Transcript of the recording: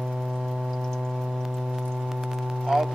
All